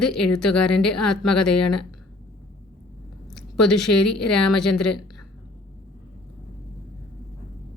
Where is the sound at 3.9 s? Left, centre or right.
Left.